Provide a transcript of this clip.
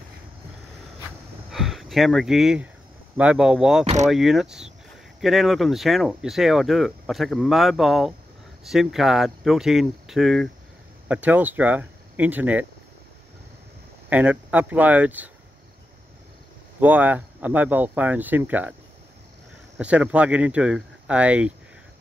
Camera gear, mobile Wi-Fi units. Get in and look on the channel. You see how I do it. I take a mobile SIM card built into a Telstra internet and it uploads via a mobile phone SIM card. Instead of plugging into a